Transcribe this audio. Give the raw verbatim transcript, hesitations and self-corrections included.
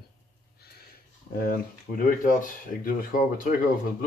En hoe doe ik dat? Ik doe het gewoon weer terug over het bloem.